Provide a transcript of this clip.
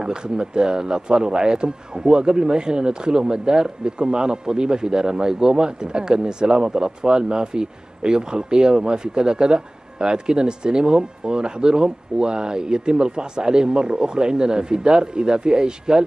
بخدمة الأطفال ورعايتهم. هو قبل ما إحنا ندخلهم الدار بتكون معنا الطبيبة في دار المايقوما تتأكد من سلامه الأطفال، ما في عيوب خلقية وما في كذا كذا. بعد كده نستلمهم ونحضرهم ويتم الفحص عليهم مرة أخرى عندنا في الدار إذا في اي اشكال.